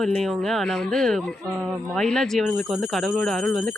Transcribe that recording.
இல்லையோங்க, ஆனால் வந்து வாயில்லா ஜீவன்களுக்கு வந்து கடவுளோட அருள் வந்து.